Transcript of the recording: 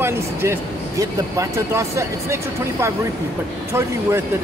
Highly suggest get the butter dosa. It's an extra 25 rupees, but totally worth it.